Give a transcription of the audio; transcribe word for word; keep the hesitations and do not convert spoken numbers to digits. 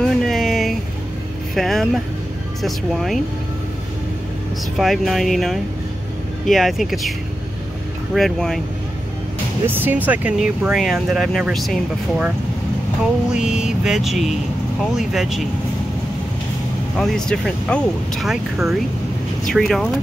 Une Femme. Is this wine? It's five ninety-nine. Yeah, I think it's red wine. This seems like a new brand that I've never seen before. Holy Veggie. Holy Veggie. All these different, oh, Thai curry, three dollars.